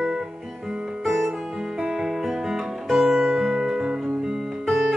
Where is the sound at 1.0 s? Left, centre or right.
Centre.